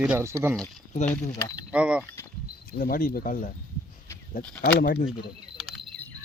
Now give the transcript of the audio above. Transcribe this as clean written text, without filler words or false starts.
அவர் சுதன். சுதா, ஏற்று சுதா. வா வா. இல்லை, மாட்டி இப்போ காலில் மாட்டி போயிடும்.